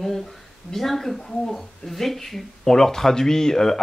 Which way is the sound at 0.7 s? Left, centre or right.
Centre.